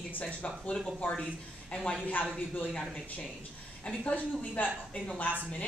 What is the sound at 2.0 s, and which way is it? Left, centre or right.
Speech, left.